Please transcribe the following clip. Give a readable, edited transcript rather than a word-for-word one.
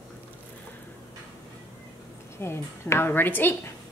Okay, now we're ready to eat.